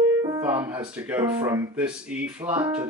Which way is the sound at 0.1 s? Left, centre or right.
Centre.